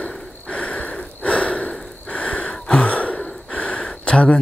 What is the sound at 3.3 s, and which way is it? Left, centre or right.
Gasp, centre.